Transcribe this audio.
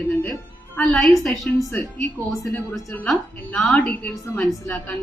വരുന്നുണ്ട്. ആ live sessions ഈ കോഴ്സിനെ കുറിച്ചുള്ള എല്ലാ ഡീറ്റെയിൽസും മനസ്സിലാക്കാൻ.